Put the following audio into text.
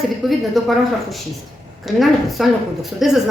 Відповідно до параграфу 6 Кримінально-процесуального кодексу, де зазначено.